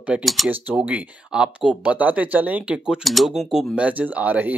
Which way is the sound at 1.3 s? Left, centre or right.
Centre.